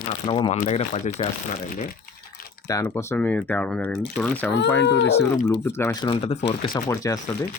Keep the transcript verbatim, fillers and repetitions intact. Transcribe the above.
అతను కూడా మన దగ్గర పర్చేస్ చేస్తున్నారండి. దానికోసం మేము తేవడం జరిగింది. చూడండి, seven point two receiver, Bluetooth connection ఉంటుంది, ఫోర్ కే సపోర్ట్ చేస్తుంది.